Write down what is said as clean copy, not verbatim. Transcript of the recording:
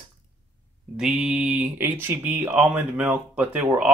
The HEB almond milk, but they were